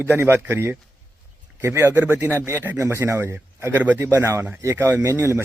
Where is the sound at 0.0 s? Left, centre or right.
Right.